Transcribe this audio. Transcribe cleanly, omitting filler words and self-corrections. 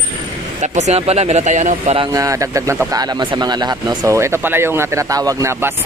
Tapos nga pala, meron tayo ano, parang dagdag lang to kaalaman sa mga lahat, no. So ito pala yung tinatawag na bus.